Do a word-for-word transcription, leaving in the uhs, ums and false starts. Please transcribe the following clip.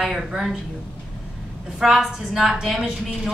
Fire burned you. The frost has not damaged me nor.